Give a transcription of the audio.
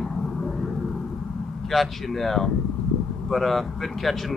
Got you now. But been catching